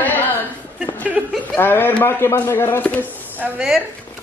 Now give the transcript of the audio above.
A ver, Ma, ¿qué más me agarraste? A ver.